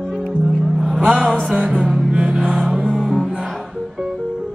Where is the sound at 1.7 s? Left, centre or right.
Centre.